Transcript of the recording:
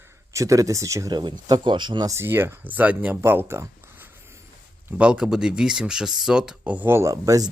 4000 гривень. Також у нас є задня балка. Балка буде 8600 гола, без